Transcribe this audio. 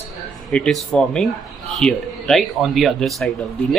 It is forming here, right, on the other side of the lens.